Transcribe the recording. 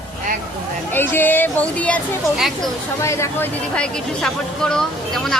একদম একদম। এই যে বৌদি আছে, বৌদি। একদম, সবাই দেখো, দিদি ভাইকে একটু সাপোর্ট করো, যেমন।